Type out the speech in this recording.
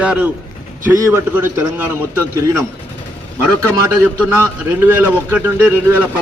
గారు చెయ్యి పట్టుకుని తెలంగాణ మొత్తం తిరిగినాం. మరొక మాట చెప్తున్నా, 2001 నుండి 2014.